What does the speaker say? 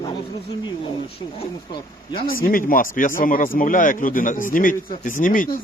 Ну, зрозуміло, що в чому справа. Я Зніміть маску, я з вами розмовляю як людина. Зніміть, зніміть.